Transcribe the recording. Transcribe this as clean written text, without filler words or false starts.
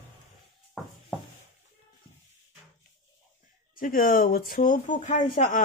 这个我初步看一下啊。